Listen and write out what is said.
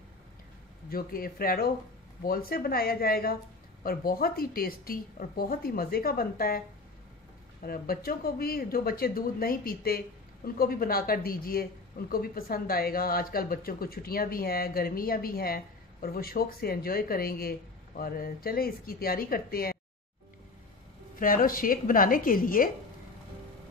जो कि Ferrero ball से बनाया जाएगा और बहुत ही टेस्टी और बहुत ही मज़े का बनता है। और बच्चों को भी, जो बच्चे दूध नहीं पीते उनको भी बनाकर दीजिए, उनको भी पसंद आएगा। आजकल बच्चों को छुट्टियां भी हैं, गर्मियां भी हैं और वो शौक़ से एंजॉय करेंगे। और चले इसकी तैयारी करते हैं। फरेरो शेक बनाने के लिए।